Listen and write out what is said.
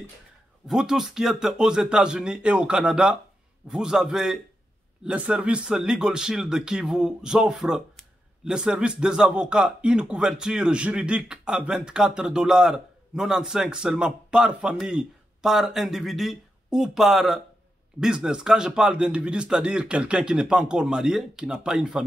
Vous tous qui êtes aux États-Unis et au Canada, vous avez le service Legal Shield qui vous offre le service des avocats, une couverture juridique à 24 $ 95 seulement par famille, par individu ou par business. Quand je parle d'individu, c'est-à-dire quelqu'un qui n'est pas encore marié, qui n'a pas une famille.